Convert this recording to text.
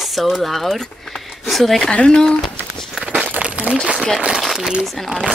So loud. So like, I don't know. Let me just get the keys and honestly.